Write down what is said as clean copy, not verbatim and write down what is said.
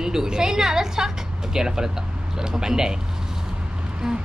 Senduk dia. Saya nak letak. Okey, Rafa letak. Sebab Rafa pandai.